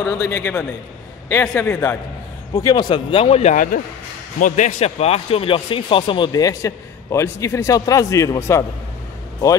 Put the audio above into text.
A minha caminhonete. Essa é a verdade. Porque, moçada, dá uma olhada, modéstia à parte, ou melhor, sem falsa modéstia, olha esse diferencial traseiro, moçada. Olha.